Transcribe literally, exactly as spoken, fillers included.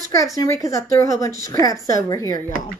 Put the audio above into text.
Scraps near me because I threw a whole bunch of scraps over here, y'all.